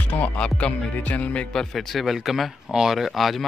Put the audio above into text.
दोस्तों, आपका मेरे चैनल में एक बार फिर से welcome है। और आज मैं